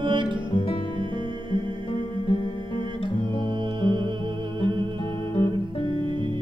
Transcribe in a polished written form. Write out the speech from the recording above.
Beglücken.